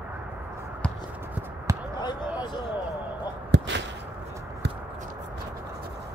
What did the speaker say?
아이고, 나이스.